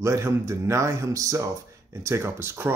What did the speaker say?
Let him deny himself and take up his cross.